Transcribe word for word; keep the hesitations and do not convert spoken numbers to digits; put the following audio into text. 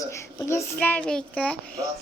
Bugün sizlerle birlikte.